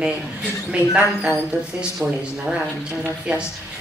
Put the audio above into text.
Me encanta. Entonces, pues nada, muchas gracias.